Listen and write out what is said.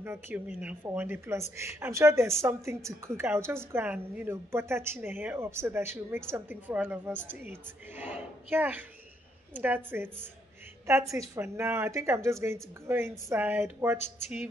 Not kill me now for one day. Plus, I'm sure there's something to cook. I'll just go and, you know, butter Chinenye up so that she'll make something for all of us to eat. Yeah, that's it. That's it for now. I think I'm just going to go inside, watch TV.